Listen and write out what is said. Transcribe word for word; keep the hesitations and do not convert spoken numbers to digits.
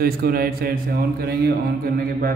तो इसको right side से ऑन करेंगे। ऑन करने के बाद।